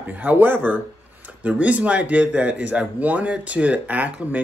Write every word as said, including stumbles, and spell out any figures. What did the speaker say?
However, the reason why I did that is I wanted to acclimate.